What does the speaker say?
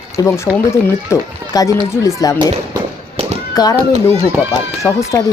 এবং সমবেত নৃত্য কাজী নজরুল ইসলামের কারালো লৌহ কপাট। সহস্রাধিক।